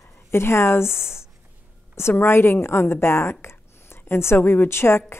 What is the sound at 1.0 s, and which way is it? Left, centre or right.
A woman's voice, left.